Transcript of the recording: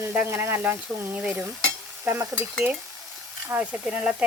ഇതങ്ങനെ നല്ലോണം ചുങ്ങി വരും. അപ്പം നമുക്കിതിക്ക് ആവശ്യത്തിനുള്ള.